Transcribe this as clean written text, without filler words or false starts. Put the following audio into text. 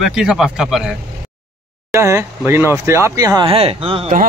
किस अवस्था पर है? क्या है भैया नमस्ते, आपके यहाँ है? हाँ। कहाँ?